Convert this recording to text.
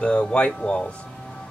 The white walls.